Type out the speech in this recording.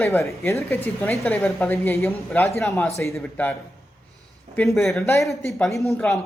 எதிர்க்கட்சி துணைத் தலைவர் பதவியையும் ராஜினாமா செய்துவிட்டார். பின்பு 2013ஆம்.